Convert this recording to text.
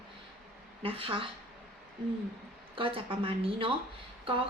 นะคะ ก็จะประมาณนี้เนาะก็